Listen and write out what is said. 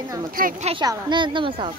怎么太小了。那么少。